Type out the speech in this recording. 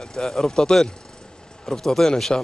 ربطتين ربطتين إن شاء الله.